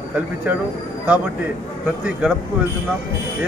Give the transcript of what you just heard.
కల్పించాడు. కాబట్టి ప్రతి గడపకు వెళ్తున్నాం. ఏ